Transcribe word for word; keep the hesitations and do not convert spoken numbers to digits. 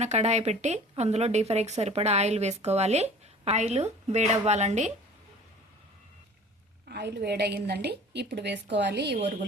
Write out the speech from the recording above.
కడాయి పెట్టి అందులో డీప్ ఫ్రైకి సరిపడా ఆయిల్ వేసుకోవాలి. ఆయిల్ వేడవ్వాలండి. ఆయిల్ వేడయ్యిందండి. ఇప్పుడు వేసుకోవాలి ఈ ఒరుగులు.